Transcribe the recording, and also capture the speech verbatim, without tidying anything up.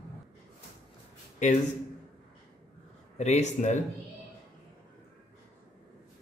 is rational.